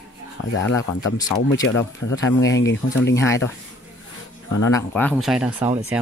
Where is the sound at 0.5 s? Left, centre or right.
Left.